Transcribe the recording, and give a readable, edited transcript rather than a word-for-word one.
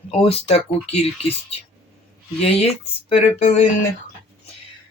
Ось таку кількість яєць перепелиних.